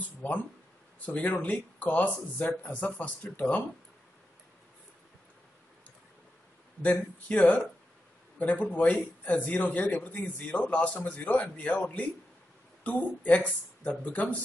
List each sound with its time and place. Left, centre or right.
0.2 s speech: centre
6.8 s speech: left